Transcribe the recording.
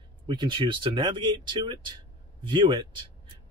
We can choose to navigate to it, view it,